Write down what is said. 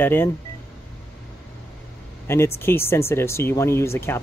That in. And it's case sensitive, so you want to use the capital.